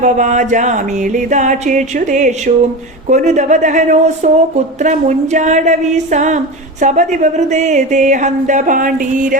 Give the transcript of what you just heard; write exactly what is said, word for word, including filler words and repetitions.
വാചാമീളിതാക്ഷേഷു തേഷു കൊനുദവദഹനോസോ കുത്ര മുഞ്ചാടവീസാം സപതി വവൃതേ തേ ഹന്ത ഭാണ്ഡീര.